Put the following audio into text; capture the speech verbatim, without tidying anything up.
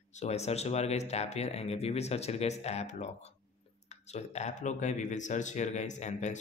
So I search bar guys, tap here and we will search here guys app lock. So app lock guys, we will search here guys, and when